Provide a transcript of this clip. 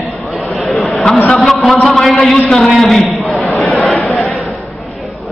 हम सब लोग कौन सा माइंड का यूज कर रहे हैं अभी?